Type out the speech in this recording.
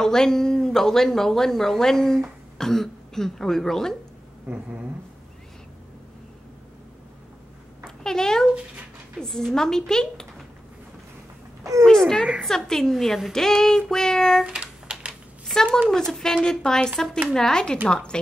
Rolling, rolling, rolling, rolling. Are we rolling? Mm-hmm. Hello, this is Mommy Pig. We started something the other day where someone was offended by something that I did not think.